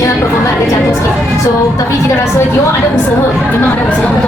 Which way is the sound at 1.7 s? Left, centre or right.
Left.